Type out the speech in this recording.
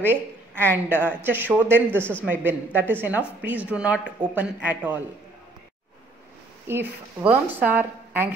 Away and just show them this is my bin. That is enough. Please do not open at all. If worms are anxious,